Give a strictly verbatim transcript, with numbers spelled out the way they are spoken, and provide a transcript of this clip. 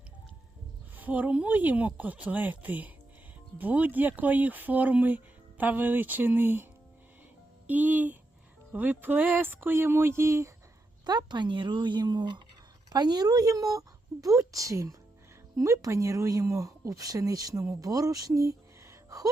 Формуємо котлети будь-якої форми та величини і виплескуємо їх та паніруємо. Паніруємо будь-чим. Ми паніруємо у пшеничному борошні.